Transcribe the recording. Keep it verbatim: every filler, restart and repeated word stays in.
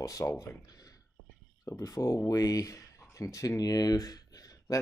Solving. So before we continue,